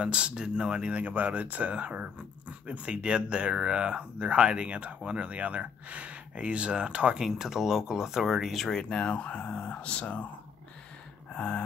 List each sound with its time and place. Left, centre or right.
0.0 s speech: right
7.2 s speech: centre
8.6 s speech: centre
11.3 s speech: left